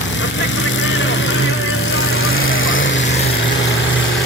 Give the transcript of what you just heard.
The 6 of McDaniel, trying to go inside once more.